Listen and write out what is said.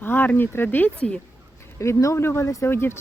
Гарні традиції відновлювалися у дівчат.